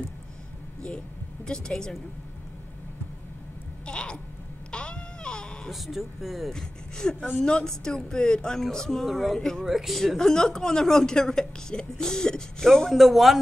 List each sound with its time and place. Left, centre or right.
0.8 s speech: centre
3.8 s a sound: centre
4.6 s baby cry: centre
5.7 s speech: centre
6.5 s a woman's voice: centre
9.4 s a woman's voice: centre
9.7 s a woman's voice: centre
12.9 s speech: centre